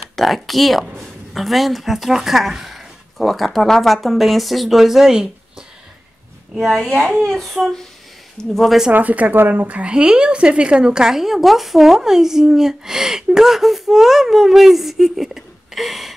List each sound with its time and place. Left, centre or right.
0.1 s a woman's voice: centre
7.2 s speech: centre
8.9 s speech: right
9.7 s a woman's voice: right; by 16.1 s centre